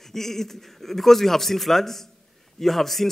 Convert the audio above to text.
Because you have seen floods, you have seen